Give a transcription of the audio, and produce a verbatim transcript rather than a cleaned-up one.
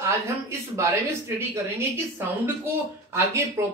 आज हम इस बारे में स्टडी करेंगे कि साउंड को आगे।